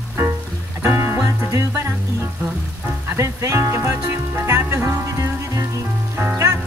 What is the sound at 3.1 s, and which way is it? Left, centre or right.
Speech, right.